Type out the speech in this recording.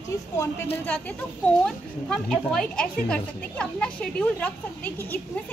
चीज़ phone पे मिल जाती है। तो फ़ोन हम अवॉइड ऐसे कर सकते हैं कि अपना शेड्यूल रख सकते हैं कि इतने से।